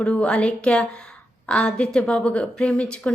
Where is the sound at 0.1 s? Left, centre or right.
Left.